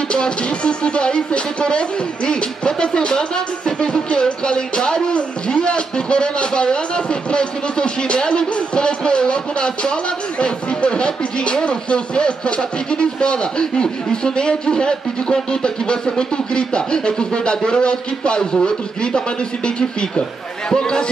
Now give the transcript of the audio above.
Bosta. Isso tudo aí cê decorou em quantas semanas? Cê fez o quê? Um calendário, um dia, decorou na Havaiana, cê trouxe no seu chinelo, colocou logo na sola. É, se for rap, dinheiro, seu só tá pedindo esmola. E isso nem é de rap, de conduta, que você muito grita. É que os verdadeiros é os que faz, os outros gritam, mas não se identifica. Poucas.